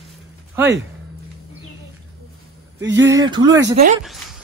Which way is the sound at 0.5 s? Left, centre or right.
Centre.